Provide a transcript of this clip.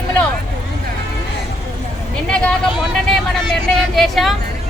నిన్నగాక మొన్ననే మనం నిర్ణయం చేశాం.